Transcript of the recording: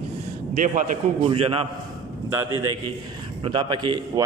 دې خواته کو ګورو جناب، دا دې ځای کې نو دا پکې.